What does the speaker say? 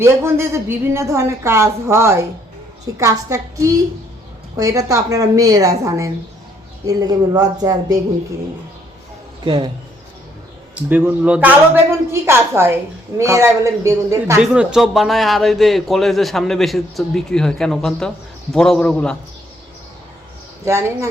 বেগুন দিয়ে যে বিভিন্ন ধরনের কাজ হয়, সেই কাজটা কি এটা তো আপনারা মেয়েরা জানেন। এর লেগে আমি লজ্জা আর বেগুন কিনি না। কে বেগুন লজ্জা? কালো বেগুন কি কাজ হয়? মেয়েরা বলেন বেগুন দিয়ে কাজ করে। বেগুনের চপ বানায় আর এই যে কলেজের সামনে বেশি বিক্রি হয় কেন ওখান তো বড় বড় গুলা। জানি না।